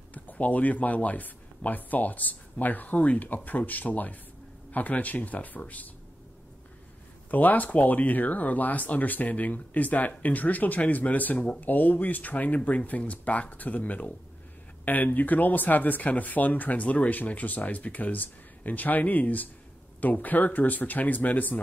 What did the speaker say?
The quality of my life, my thoughts, my hurried approach to life. How can I change that first? The last quality here, or last understanding, is that in traditional Chinese medicine, we're always trying to bring things back to the middle. And you can almost have this kind of fun transliteration exercise because in Chinese, the characters for Chinese medicine